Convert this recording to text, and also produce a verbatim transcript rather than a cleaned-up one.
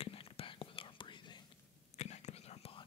Connect back with our breathing, connect with our body.